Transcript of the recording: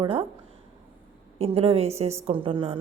కూడా ఇందులో వేసేసుకుంటున్నాను.